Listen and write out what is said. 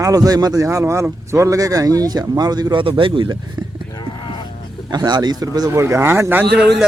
હાલો, જય માતાજી. હાલો હાલો, જોર લગે કે અહીં છે મારો દીકરો. આ તો ભાગ્યું. લે હાલ હાલ, ઈશ્વર બધો બોલ કે હા નાનજી ભાઈ.